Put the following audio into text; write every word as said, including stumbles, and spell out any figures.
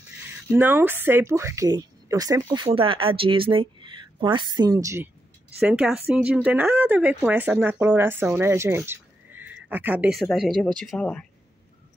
Não sei por quê. Eu sempre confundo a, a Disney com a Cindy. Sendo que a Cindy não tem nada a ver com essa na coloração, né, gente? A cabeça da gente, eu vou te falar.